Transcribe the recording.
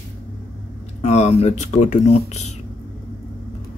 Let's go to notes.